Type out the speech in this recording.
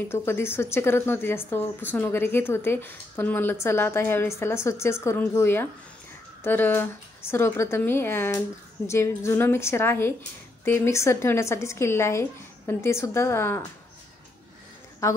तो कधी स्वच्छ करत नव्हते, जास्त पुसून वगैरे घेत होते, पण म्हणलं चला आता ह्यावेळेस त्याला स्वच्छच करून घेऊया. तर सर्वप्रथम मी जे जुनं मिक्सर आहे ते मिक्सर ठेवण्यासाठीच केलेलं आहे, पण ते सुद्धा.